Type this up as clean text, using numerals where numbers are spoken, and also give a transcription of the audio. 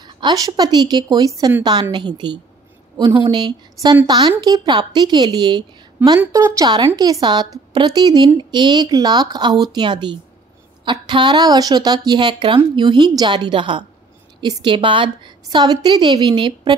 अश्वपति के कोई संतान नहीं थी। उन्होंने संतान की प्राप्ति के लिए मंत्रोच्चारण के साथ प्रतिदिन 1 लाख आहुतियां दी। 18 वर्षों तक यह क्रम यूं ही जारी रहा। इसके बाद सावित्री देवी ने